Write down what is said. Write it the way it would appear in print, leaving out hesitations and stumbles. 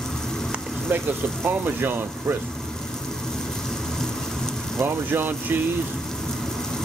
Let's make us a Parmesan crisp. Parmesan cheese.